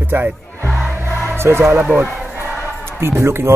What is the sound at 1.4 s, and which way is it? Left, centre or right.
Speech, right.